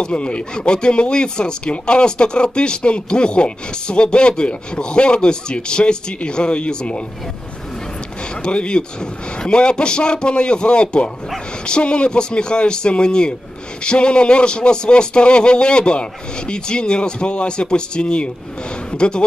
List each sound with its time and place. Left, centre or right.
0.0 s speech: left
8.4 s a man's voice: left